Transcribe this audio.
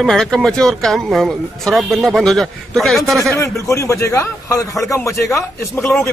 में हड़कंप मचे और काम शराब बनना बंद हो जाए, तो क्या इस तरह से बिल्कुल नहीं बचेगा, हड़कंप मचेगा स्मगलरों के।